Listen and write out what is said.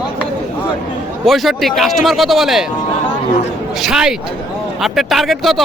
65। Customer কত বলে? 60। আপনার টার্গেট কত?